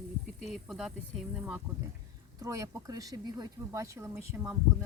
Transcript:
І піти податися їм нема куди. Троє по криші бігають, ви бачили, ми ще мамку не.